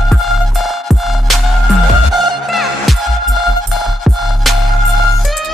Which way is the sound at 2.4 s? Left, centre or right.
Centre.